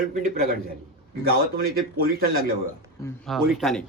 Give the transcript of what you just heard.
पिंडी प्रगट झाली. गावात तुम्हाला इथे पोलीस ठाणे लागलं बघा. पोलीस ठाणे.